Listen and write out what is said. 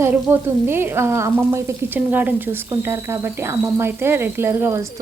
సరిపోతుంది. అమ్మమ్మ అయితే కిచెన్ గార్డెన్ చూసుకుంటారు కాబట్టి అమ్మమ్మ అయితే రెగ్యులర్గా వస్తూ.